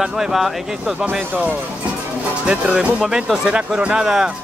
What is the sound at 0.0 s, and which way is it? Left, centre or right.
Speech, centre.